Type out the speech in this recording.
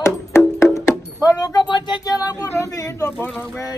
Baluka patekela boromi to borowe.